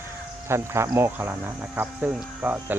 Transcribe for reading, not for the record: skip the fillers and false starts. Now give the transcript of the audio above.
ท่านพระโมคคัลลานะนะครับ ซึ่งก็จะ